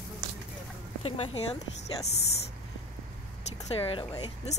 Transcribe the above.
Take my hand, yes, to clear it away. This